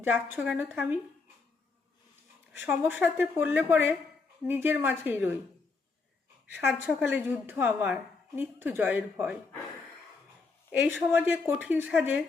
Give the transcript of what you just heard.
যাচ্ছ কেন থামি? সমস্যাতে পড়লে পরে নিজের মাঝেই রই। সাত সকালে যুদ্ধ আমার, নিত্য জয়ের ভয়। এই সমাজে কঠিন সাজে।